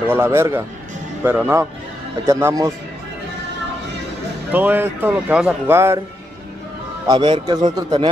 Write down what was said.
La verga. Pero no, aquí andamos. Todo esto es lo que vamos a jugar. A ver qué suerte tenemos.